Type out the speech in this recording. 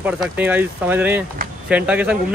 पड़ सकते हैं गाइस, समझ रहे हैं। सेंटा के संग घूमना।